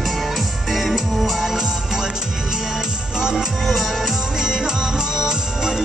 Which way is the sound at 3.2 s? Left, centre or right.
Centre.